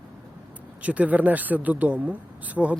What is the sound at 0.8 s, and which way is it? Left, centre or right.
Speech, centre.